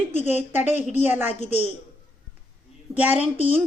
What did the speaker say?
ಅಭಿವೃದ್ಧಿಗೆ ತಡೆ ಹಿಡಿಯಲಾಗಿದೆ. ಗ್ಯಾರಂಟಿಯಿಂದ.